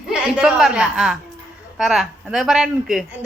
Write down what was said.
ഇപ്പം പറഞ്ഞ ആ പറ, എന്താ പറയാൻ നിനക്ക്?